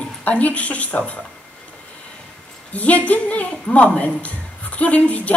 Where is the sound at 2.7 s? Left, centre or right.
Left.